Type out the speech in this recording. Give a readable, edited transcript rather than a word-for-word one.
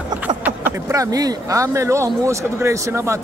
E pra mim, a melhor música do Gracie na batalha.